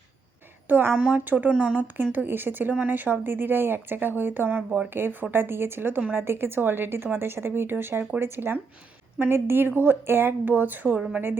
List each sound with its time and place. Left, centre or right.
0.7 s a woman's voice: right
0.9 s speech: centre
1.2 s a woman's voice: right
1.5 s speech: centre
2.1 s a woman's voice: right
4.9 s a woman's voice: right